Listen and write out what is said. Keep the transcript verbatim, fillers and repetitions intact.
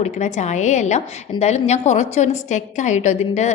കുടിക്കുന്ന ചായയല്ല. എന്തായാലും ഞാൻ കുറച്ചൊന്ന് സ്റ്റെക്കായിട്ടോ ഇതിന്റെ.